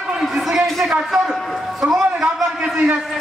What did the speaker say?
に実現して勝ち取る、そこまで頑張る決意です。